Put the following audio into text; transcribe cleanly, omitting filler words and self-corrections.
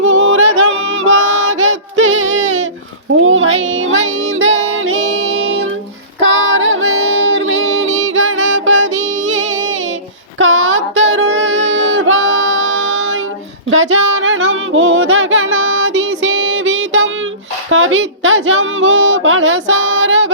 ஊரதம் வாகத்து உமை மைந்தனே காரவர் மேனி கணபதியே காத்தருள்வாய். கஜானனம் பூதகணாதி சேவிதம் கவித்த ஜம்பு பலசார.